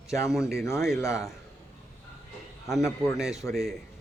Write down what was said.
ಚಾಮುಂಡಿನೋ ಇಲ್ಲ ಅನ್ನಪೂರ್ಣೇಶ್ವರಿ.